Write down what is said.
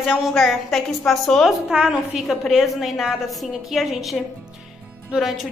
É um lugar até que espaçoso, tá? Não fica preso nem nada assim aqui. A gente, durante o